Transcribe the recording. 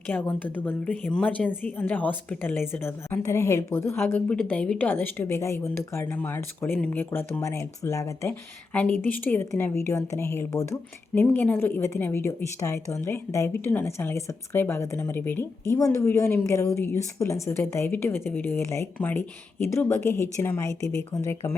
ಆಗುವಂಥದ್ದು ಬಂದ್ಬಿಟ್ಟು ಎಮರ್ಜೆನ್ಸಿ, ಅಂದರೆ ಹಾಸ್ಪಿಟಲೈಸ್ಡ್ ಅಂತಲೇ ಹೇಳ್ಬೋದು. ಹಾಗಾಗಿಬಿಟ್ಟು ದಯವಿಟ್ಟು ಆದಷ್ಟು ಬೇಗ ಈ ಒಂದು ಕಾರ್ಡನ್ನ ಮಾಡಿಸ್ಕೊಳ್ಳಿ, ನಿಮಗೆ ಕೂಡ ತುಂಬಾ ಹೆಲ್ಪ್ಫುಲ್ ಆಗುತ್ತೆ. ಆ್ಯಂಡ್ ಇದಿಷ್ಟು ಇವತ್ತಿನ ವೀಡಿಯೋ ಅಂತಲೇ ಹೇಳ್ಬೋದು. ನಿಮಗೇನಾದರೂ ಇವತ್ತಿನ ವೀಡಿಯೋ ಇಷ್ಟ ಆಯಿತು ಅಂದರೆ ದಯವಿಟ್ಟು ನನ್ನ ಚಾನಲ್ಗೆ ಸಬ್ಸ್ಕ್ರೈಬ್ ಆಗೋದನ್ನು ಮರಿಬೇಡಿ. ಈ ಒಂದು ವಿಡಿಯೋ ನಿಮ್ಗೆ ಯಾರಾದರೂ ಯೂಸ್ಫುಲ್ ಅನಿಸಿದ್ರೆ ದಯವಿಟ್ಟು ಇವತ್ತು ವಿಡಿಯೋಗೆ ಲೈಕ್ ಮಾಡಿ. ಇದ್ರ ಬಗ್ಗೆ ಹೆಚ್ಚಿನ ಮಾಹಿತಿ ಬೇಕು ಅಂದರೆ ಕಮೆಂಟ್.